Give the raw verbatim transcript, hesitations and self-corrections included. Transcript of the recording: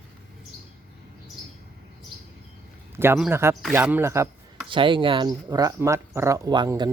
ย้ำนะครับ ย้ำนะครับ ใช้งานระมัดระวังกัน